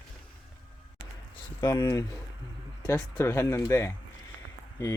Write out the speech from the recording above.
지금 테스트를 했는데 이